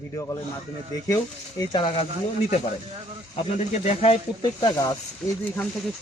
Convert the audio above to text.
Video কলের মাধ্যমে দেখেও এই চারা গাছগুলো নিতে পারেন। আপনাদেরকে দেখায় প্রত্যেকটা গাছ, এই যে এখান থেকে।